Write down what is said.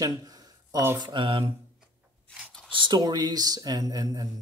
Of stories and